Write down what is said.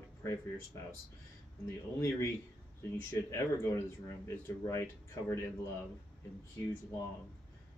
To pray for your spouse. And the only reason you should ever go into this room is to write "covered in love" in huge, long